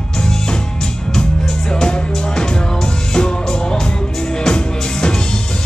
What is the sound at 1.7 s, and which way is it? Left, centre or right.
Music, centre.